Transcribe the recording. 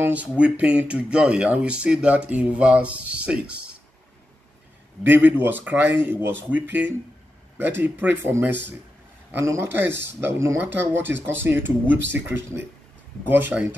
Weeping to joy, and we see that in verse 6. David was crying, he was weeping, but he prayed for mercy. And no matter what is causing you to weep secretly, God shall